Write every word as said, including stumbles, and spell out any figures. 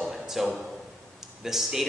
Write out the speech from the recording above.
So the state